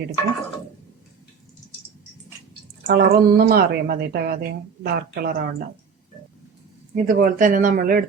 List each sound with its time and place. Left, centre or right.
2.8 s speech: right
6.9 s speech: right